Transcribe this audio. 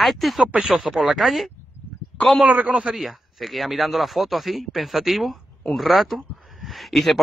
A este sospechoso por la calle, ¿cómo lo reconocería? Se queda mirando la foto así, pensativo, un rato, y dice,